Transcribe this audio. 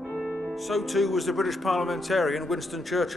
So too was the British parliamentarian Winston Churchill.